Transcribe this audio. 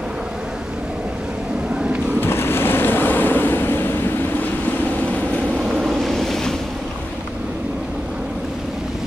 (no speech)